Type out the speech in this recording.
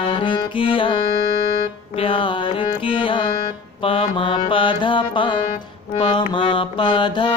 किया प्यार किया, पा मा पा धा पा, पा मा पा धा।